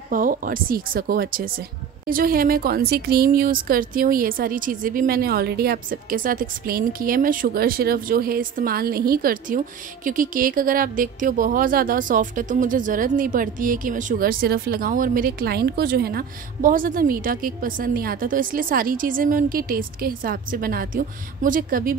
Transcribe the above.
पाओ और सीख सको अच्छे से। ये जो है मैं कौन सी क्रीम यूज़ करती हूँ ये सारी चीज़ें भी मैंने ऑलरेडी आप सबके साथ एक्सप्लेन की है। मैं शुगर सिरप जो है इस्तेमाल नहीं करती हूँ क्योंकि केक अगर आप देखते हो बहुत ज़्यादा सॉफ्ट है तो मुझे ज़रूरत नहीं पड़ती है कि मैं शुगर सिरप लगाऊँ। और मेरे क्लाइंट को जो है ना बहुत ज़्यादा मीठा केक पसंद नहीं आता, तो इसलिए सारी चीज़ें मैं उनके टेस्ट के हिसाब से बनाती हूँ। मुझे कभी